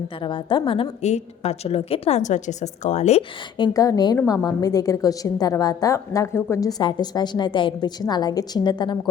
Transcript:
తర్వాత మనం ఈ పచ్చడిలోకి ట్రాన్స్ఫర్ చేసేసుకోవాలి. ఇంకా నేను మా మమ్మీ దగ్గరికి వచ్చిన తర్వాత నాకు కొంచెం సాటిస్ఫాక్షన్ అయితే అనిపించింది. అలాగే చిన్నతనం.